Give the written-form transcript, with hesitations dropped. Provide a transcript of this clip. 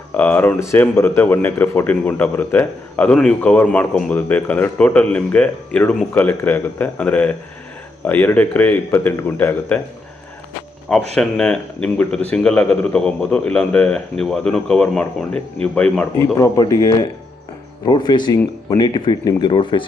Around same ಬರುತ್ತೆ, 1 ಎಕರೆ 14 ಗುಂಟ ಬರುತ್ತೆ. ಅದನ್ನು ನೀವು ಕವರ್ ಮಾಡ್ಕೊಬೋದು ಬೇಕಂದರೆ. ಟೋಟಲ್ ನಿಮಗೆ 2.75 ಎಕರೆ ಆಗುತ್ತೆ, ಅಂದರೆ 2 ಎಕರೆ 28 ಗುಂಟೆ ಆಗುತ್ತೆ. ಆಪ್ಷನ್ನೇ ನಿಮ್ಗೆ ಬಿಟ್ಟದ್ದು. ಸಿಂಗಲ್ ಆಗಾದರೂ ತೊಗೊಬೋದು, ಇಲ್ಲಾಂದರೆ ನೀವು ಅದನ್ನು ಕವರ್ ಮಾಡ್ಕೊಂಡು ನೀವು ಬೈ ಮಾಡ್ಬೋದು. ಈ ಪ್ರಾಪರ್ಟಿಗೆ road facing 180 feet ನಿಮಗೆ ರೋಡ್ ಫೇಸಿಂಗ್.